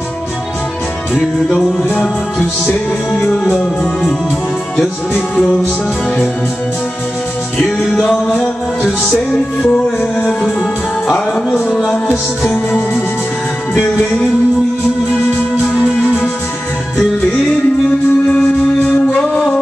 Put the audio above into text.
You don't have to say you love me, just be close at hand. You don't have to say forever, I will understand. Believe me, believe me.